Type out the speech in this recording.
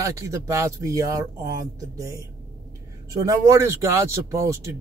Exactly the path we are on today. So now what is God supposed to